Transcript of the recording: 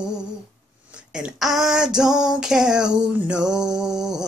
And I don't care who knows.